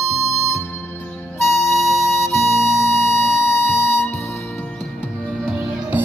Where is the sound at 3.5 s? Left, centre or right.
Left.